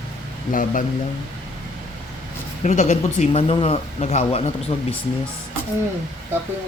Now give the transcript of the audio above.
Laban lang. Pero daghan pod seaman no nga naghawa na tapos mag-business. Kapoy.